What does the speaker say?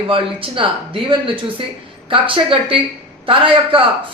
వాళ్ళు ఇచ్చిన దీవెనలు చూసి కక్షగట్టి తన యొక్క